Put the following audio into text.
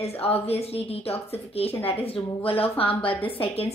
Is obviously detoxification, that is removal of harm, but the second